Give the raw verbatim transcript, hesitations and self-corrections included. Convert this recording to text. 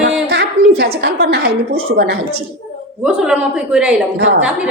কাপনি খাচ্ছে, কালকে না হয়নি, পরশু না হয়েছি। গোসলের মতোই কইরা এলাম। হ্যাঁ। চাঁদনি।